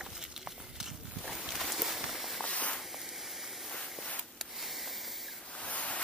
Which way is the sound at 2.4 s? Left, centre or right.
Left.